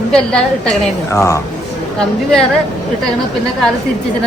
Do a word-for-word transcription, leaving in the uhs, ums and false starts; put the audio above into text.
കമ്പിയല്ല ഇട്ടേക്കണേന്ന്. ആ. കമ്പി വേറെ ഇട്ടേക്കണ, പിന്നെ കാല് തിരിച്ചു.